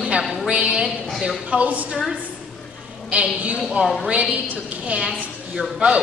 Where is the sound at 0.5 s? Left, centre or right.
Right.